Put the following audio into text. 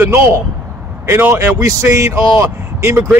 The norm, you know, and we seen immigration.